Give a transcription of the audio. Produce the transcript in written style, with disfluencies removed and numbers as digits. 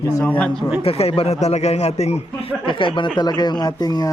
Ayan po. Kakaiba na talaga yung ating.